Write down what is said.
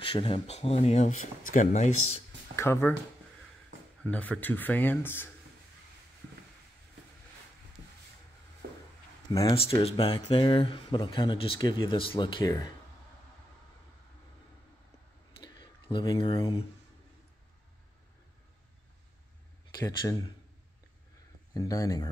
Should have plenty of, it's got a nice cover, enough for two fans. Master is back there, but I'll kind of just give you this look here. Living room, kitchen, and dining room.